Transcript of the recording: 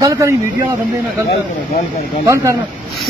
گل کری، میڈیا والا بندے نال گل کر۔ گل کرنا۔